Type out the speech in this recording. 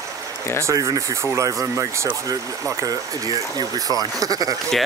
Yeah. So even if you fall over and make yourself look like an idiot, you'll be fine. Yeah.